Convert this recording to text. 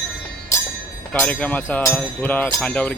कार्यक्रमाचा धुरा खांद्यावर.